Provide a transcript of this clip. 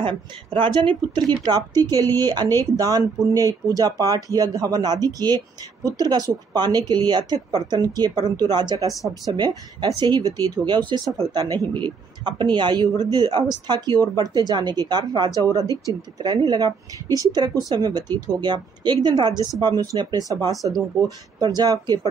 है। राजा ने पुत्र की प्राप्ति के लिए अनेक दान पुण्य, पूजा पाठ, यज्ञ, हवन आदि किए। पुत्र का सुख पाने के लिए अथक प्रयत्न किए, परंतु राजा का सब समय ऐसे ही व्यतीत हो गया, उसे सफलता नहीं मिली। अपनी आयु वृद्ध अवस्था की ओर बढ़ते जाने के कारण राजा और अधिक चिंतित रहने लगा। इसी तरह कुछ समय व्यतीत हो गया। एक दिन राज्यसभा में उसने अपने सभासदों को प्रजा के।